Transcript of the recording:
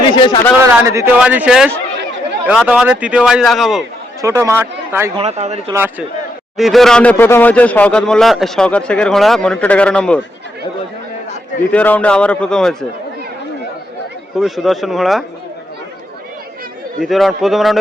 শেষ, সাদা করে রানি দ্বিতীয় বাজি শেষ। এবার তোমাদের তৃতীয় বাজি দেখাবো। ছোট মাঠ, তাই ঘোড়া তাড়াতাড়ি চলে আসছে। দ্বিতীয় রাউন্ডে প্রথম হয়েছে শওকত মোল্লা, শওকত শেখের ঘোড়া, মনিটর 11 নম্বর। দ্বিতীয় রাউন্ডে আবারও প্রথম হয়েছে, খুবই সুদর্শন ঘোড়া। দ্বিতীয় রাউন্ড, প্রথম রাউন্ডে।